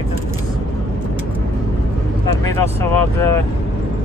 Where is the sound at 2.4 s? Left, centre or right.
Centre.